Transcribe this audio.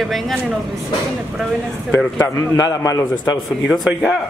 Que vengan y nos visiten y prueben este. Pero nada más los de Estados Unidos, oiga.